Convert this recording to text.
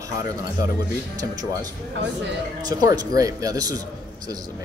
Hotter than I thought it would be, temperature-wise. How is it? So far, it's great. Yeah, this is amazing.